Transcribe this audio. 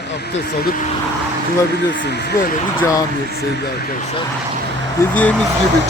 Abdest alıp kılabilirsiniz. Böyle bir cami sevgili arkadaşlar. Dediğimiz gibi.